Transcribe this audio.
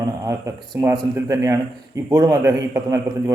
ആ സിംഹാസനത്തിൽ തന്നെയാണ് ഇപ്പോഴും അദ്ദേഹം ഈ 10-45.